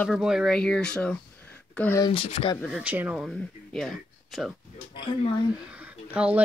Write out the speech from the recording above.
Loverboy right here, so go ahead and subscribe to their channel, and yeah, so. And mine. I'll let